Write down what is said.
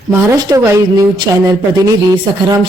Maharashtra wise news channel प्रतिनिधी सखाराम.